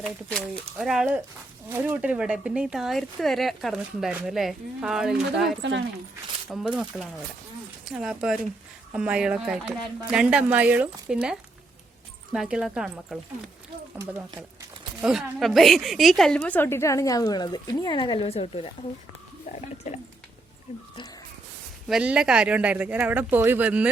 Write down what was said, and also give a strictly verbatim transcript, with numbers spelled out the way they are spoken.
ആയിട്ട് പോയി. ഒരാള് ഒരു കൂട്ടർ ഇവിടെ, പിന്നെ ഈ താഴത്ത് വരെ കടന്നിട്ടുണ്ടായിരുന്നു അല്ലേ? ഹാളിൽ താഴത്ത് ഒമ്പത് മക്കളാണ് ഇവിടെ. അളാപ്പാരും അമ്മായികളൊക്കെ ആയിട്ട്, രണ്ട് അമ്മായികളും പിന്നെ ബാക്കിയുള്ളതൊക്കെ ആൺമക്കളും, ഒമ്പത് മക്കൾ. ഓ റബ്ബേ, ഈ കല്ലുമ്മ ചോട്ടിട്ടാണ് ഞാൻ വീണത്. ഇനി ഞാൻ ആ കല്ലുമ്മ ചോട്ടൂല. ഓ, കാണിച്ചുതരാം. വല്ല കാര്യം ഉണ്ടായിരുന്നു ഞാൻ അവിടെ പോയി വന്ന്.